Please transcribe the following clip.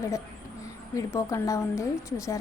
విడిపోకుండా ఉంది చూసారా.